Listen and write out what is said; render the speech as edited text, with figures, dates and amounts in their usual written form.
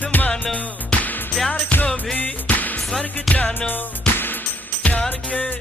मानो, प्यार को भी स्वर्ग जानो, प्यार के।